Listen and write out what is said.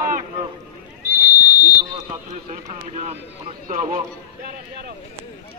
2 number ସାଥିରେ semifinal game ଅନୁଷ୍ଠିତ ହେବ।